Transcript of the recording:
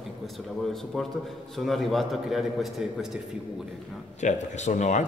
In questo lavoro del supporto sono arrivato a creare queste figure, no? Certo, che sono anche